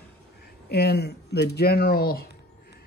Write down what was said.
In the general